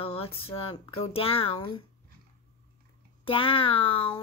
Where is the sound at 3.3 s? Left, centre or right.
Centre.